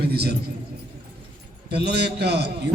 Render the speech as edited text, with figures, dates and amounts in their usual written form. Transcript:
తీశారు. పిల్లల యొక్క.